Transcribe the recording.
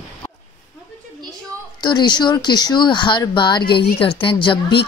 तो रिशु और किशु हर बार यही करते हैं, जब भी।